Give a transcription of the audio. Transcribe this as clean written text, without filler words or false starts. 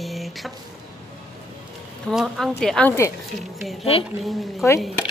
Thlap. Come on, ang te ang te. Fing ve rat mai mawle hei.